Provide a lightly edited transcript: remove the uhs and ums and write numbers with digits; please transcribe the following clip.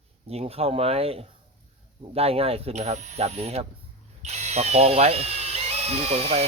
ยิงเข้าไม้ ได้ง่ายขึ้นนะครับ จับอย่างนี้ครับ ประคองไว้ ยิงกดเข้าไป